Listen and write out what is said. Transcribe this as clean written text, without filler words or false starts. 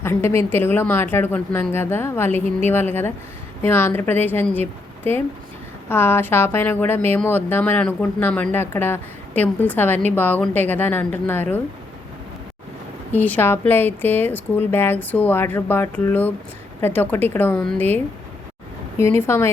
అంటే మేము తెలుగులో మాట్లాడుకుంటున్నాం కదా, వాళ్ళు హిందీ వాళ్ళు కదా, మేము ఆంధ్రప్రదేశ్ అని చెప్తే ఆ షాప్ అయినా కూడా మేము వద్దామని అనుకుంటున్నామండి, అక్కడ టెంపుల్స్ అవన్నీ బాగుంటాయి కదా అని అంటున్నారు. ఈ షాప్లో అయితే school bags, water bottle ప్రతి ఒక్కటి ఇక్కడ ఉంది. యూనిఫామ్.